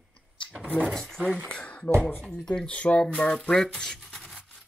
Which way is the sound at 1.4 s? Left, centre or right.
Left.